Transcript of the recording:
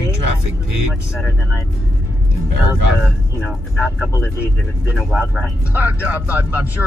Traffic peeps Much better than I in felt. Barrigada. The past couple of days, it's been a wild ride. I'm sure.